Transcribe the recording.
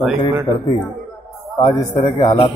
Concrete करती, आज इस तरह के हालात।